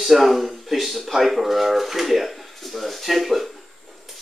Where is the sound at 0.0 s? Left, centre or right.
Centre.